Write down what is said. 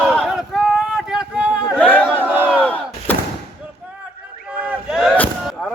येळकोट, येळकोट!